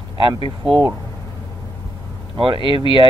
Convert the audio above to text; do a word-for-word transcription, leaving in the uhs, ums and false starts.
M P four और A V I.